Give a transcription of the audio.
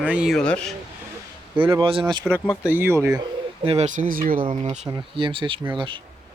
Hemen yiyorlar. Böyle bazen aç bırakmak da iyi oluyor. Ne verseniz yiyorlar ondan sonra. Yem seçmiyorlar.